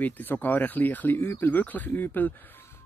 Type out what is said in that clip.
Wird sogar ein bisschen übel, wirklich übel.